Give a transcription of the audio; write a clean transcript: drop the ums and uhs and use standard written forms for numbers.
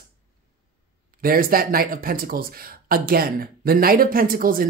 There's that Knight of Pentacles. Again, the Knight of Pentacles in